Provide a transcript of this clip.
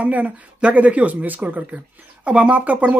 सामने है ना, जाके देखिए उसमें स्क्रॉल करके। अब हम आपका प्रमोशन।